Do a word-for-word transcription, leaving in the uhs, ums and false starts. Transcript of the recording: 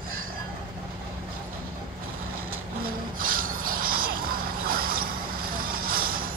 No.